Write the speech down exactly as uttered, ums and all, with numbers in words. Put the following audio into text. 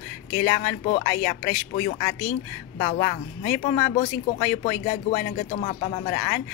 Kailangan po ay uh, fresh po yung ating bawang. Ngayon po mga bossing, kung kayo po ay gagawa ng ganitong mga pamamaraan,